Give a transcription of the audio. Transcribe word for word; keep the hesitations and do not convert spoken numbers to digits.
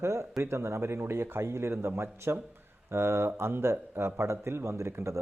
குறித்த அந்த நபரினுடைய கையில் இருந்த மச்சம் அந்த படத்தில் வந்திருக்கின்றது.